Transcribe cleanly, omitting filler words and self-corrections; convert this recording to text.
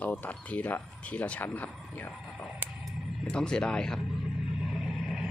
เราตัดทีละชั้นครับนี่ครับตัดออก ไม่ต้องเสียดายครับ